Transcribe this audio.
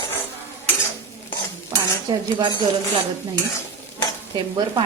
पाण्याची अजिबात गरज लागत नाही, थेंबर.